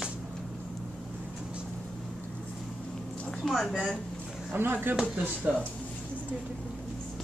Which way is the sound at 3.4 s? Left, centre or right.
Centre.